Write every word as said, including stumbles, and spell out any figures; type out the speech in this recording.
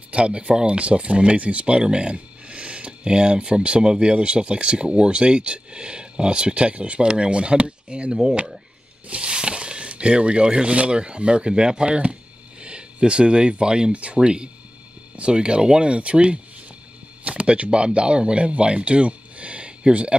Todd McFarlane stuff from Amazing Spider-Man, and from some of the other stuff like Secret Wars eight, uh, Spectacular Spider-Man one hundred, and more. Here we go. Here's another American Vampire. This is a Volume three. So you got a one and a three. Bet your bottom dollar I'm gonna have Volume two. Here's an